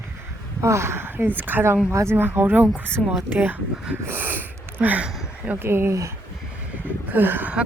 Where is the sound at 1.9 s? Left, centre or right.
Right.